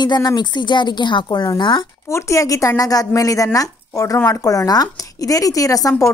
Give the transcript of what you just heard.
ಇದನ್ನು ಮಿಕ್ಸಿ ಜಾರಿಗೆ ಹಾಕೊಳ್ಳೋಣ. ಪೂರ್ತಿಯಾಗಿ ತಣ್ಣಗಾದ್ಮೇಲೆ ಇದನ್ನು ಪೌಡ್ರ್ ಮಾಡ್ಕೊಳ್ಳೋಣ. ಇದೇ ರೀತಿ ರಸಂ ಪೌಡರ್.